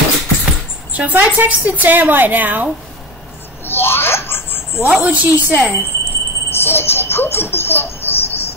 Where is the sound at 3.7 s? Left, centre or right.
Left.